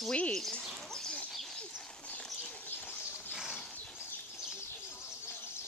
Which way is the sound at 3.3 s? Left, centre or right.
Centre.